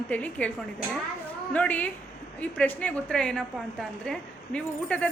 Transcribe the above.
ಅಂತೇಳಿ ಕೇಳ್ಕೊಂಡಿದ್ದಾರೆ. ನೋಡಿ, ಈ ಪ್ರಶ್ನೆಗೆ ಉತ್ತರ ಏನಪ್ಪ ಅಂತ ಅಂದರೆ, ನೀವು ಊಟದ